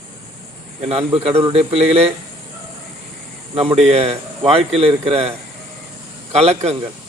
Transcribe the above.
என் அன்பு கடவுளுடைய பிள்ளைகளே, நம்முடைய வாழ்க்கையில் இருக்கிற கலக்கங்கள்.